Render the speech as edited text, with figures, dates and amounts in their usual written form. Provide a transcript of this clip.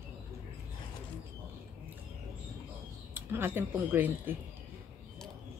Ang ating pong green tea.